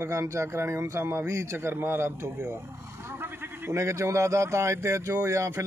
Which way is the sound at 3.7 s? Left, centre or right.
Right.